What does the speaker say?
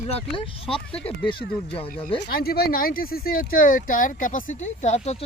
রাখলে সব থেকে বেশি দূর যাওয়া যাবে। 90 বাই 90 সিসি হচ্ছে টায়ার ক্যাপাসিটি। টায়ারটা হচ্ছে।